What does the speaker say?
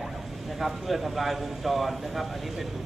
นะครับเพื่อทำลายวงจรนะครับ อันนี้เป็น